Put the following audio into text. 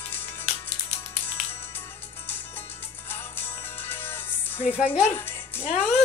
Pretty fucking good. Yeah.